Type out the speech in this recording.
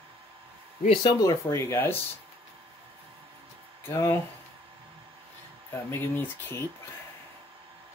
Reassemble her for you guys. Go. Got Megumi's cape.